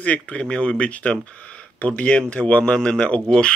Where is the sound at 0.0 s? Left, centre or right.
Left.